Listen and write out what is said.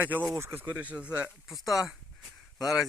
Третя ловушка, скоріше за все, пуста. Зараз.